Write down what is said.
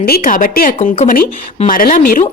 కాబట్టి ఆ కుంకుమని మరలా మీరు